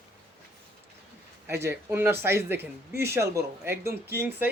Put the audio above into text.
এই যে ওনার সাইজ দেখেন, বিশাল বড়, একদম কিং সাইজ।